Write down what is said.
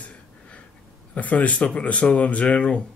I finished up at the Southern General.